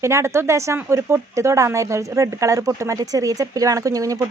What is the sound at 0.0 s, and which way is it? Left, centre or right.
Speech, right.